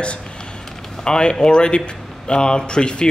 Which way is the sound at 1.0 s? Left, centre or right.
Left.